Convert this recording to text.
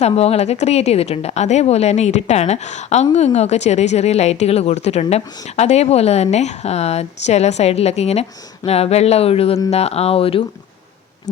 സംഭവങ്ങളൊക്കെ ക്രിയേറ്റ് ചെയ്തിട്ടുണ്ട്. അതേപോലെ തന്നെ ഇരുട്ടാണ്, അങ്ങും ഇങ്ങുമൊക്കെ ചെറിയ ചെറിയ ലൈറ്റുകൾ കൊടുത്തിട്ടുണ്ട്. അതേപോലെ തന്നെ ചില സൈഡിലൊക്കെ ഇങ്ങനെ വെള്ളം ഒഴുകുന്ന ആ ഒരു.